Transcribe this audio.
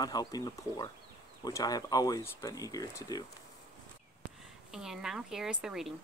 On helping the poor, which I have always been eager to do. And now here is the reading.